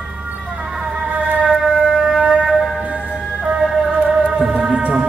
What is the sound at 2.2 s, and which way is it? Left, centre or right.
Music, centre.